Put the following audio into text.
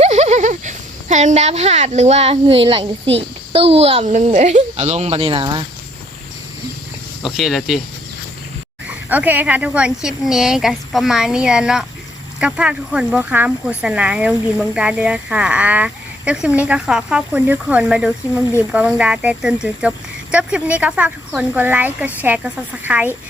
ถ้าน้องดาพลาดหรือว่าเงยหลังจังซี่ ต้วมลงเลย เอาลงบัดนี้นะ มา โอเคแล้วติ โอเคค่ะทุกคน คลิปนี้ก็ประมาณนี้แล้วเนาะ ก็ฝากทุกคนบ่ข้ามโฆษณาให้น้องดรีมน้องดาด้วยนะคะ แล้วคลิปนี้ก็ขอขอบคุณทุกคนมาดูคลิปน้องดรีมกับน้องดาแต่ต้นจนจบ จบคลิปนี้ก็ฝากทุกคนกดไลค์ กดแชร์ กดซับสไครบ์